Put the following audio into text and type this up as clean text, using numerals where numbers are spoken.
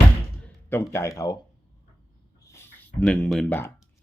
ต้องจ่ายเขา10,000 บาท